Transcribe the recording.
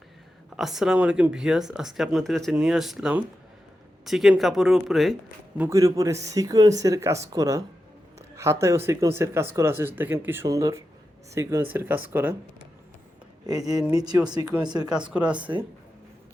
আসসালামু আলাইকুম ভিউয়ার্স, আজকে আপনাদের কাছে নিয়ে আসলাম চিকেন কাপড়ের উপরে বুকের উপরে সিকোয়েন্সের কাজ করা, হাতায়ও সিকোয়েন্সের কাজ করা আছে। দেখেন কি সুন্দর সিকোয়েন্সের কাজ করা, এই যে নিচেও সিকোয়েন্সের কাজ করা আছে।